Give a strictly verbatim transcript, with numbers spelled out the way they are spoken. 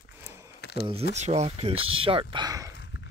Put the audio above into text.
This rock is sharp.